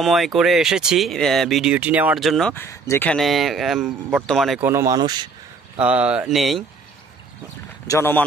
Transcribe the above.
সময় করে এসেছি ভিডিওটি নেওয়ার জন্য, যেখানে বর্তমানে কোনো মানুষ নেই, জনমানব।